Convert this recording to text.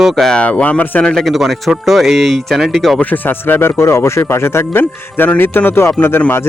আমার চ্যানেলটা কিন্তু অনেক ছোট্ট, এই চ্যানেলটিকে অবশ্যই সাবস্ক্রাইবার করে অবশ্যই পাশে থাকবেন, যেন নিত্য নতুন আপনাদের মাঝে।